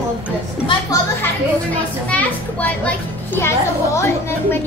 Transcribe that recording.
My father had a ghost face mask, but like he has a hole, and then when